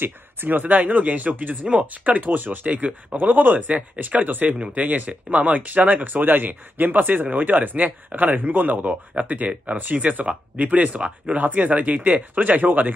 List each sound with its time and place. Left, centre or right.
0.0 s speech: right
2.7 s speech: right
3.2 s speech: right
4.6 s speech: right